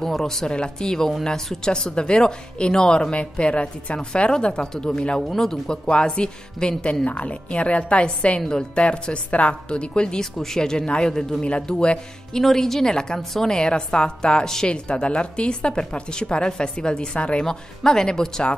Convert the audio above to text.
Rosso Relativo, un successo davvero enorme per Tiziano Ferro, datato 2001, dunque quasi ventennale. In realtà, essendo il terzo estratto di quel disco, uscì a gennaio del 2002. In origine la canzone era stata scelta dall'artista per partecipare al Festival di Sanremo, ma venne bocciata.